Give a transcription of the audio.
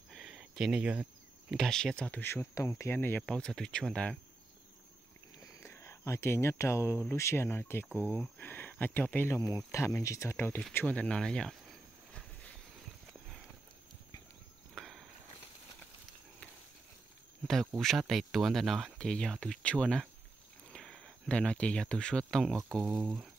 Ces nej yuav nkag siab txog tus suab tooj thiab nej yuav paub txog tus tshuaj ntawd. Ces nyob rau lub sij hawm no ces kuv coj peb los mus tham me ntsis txog rau tus tshuaj ntawm no na yom. Ntawm kuv sab tes tuav ntawm no ces yog tus tshuaj na. Ntawm no ces yog tus suab tooj uas kuv.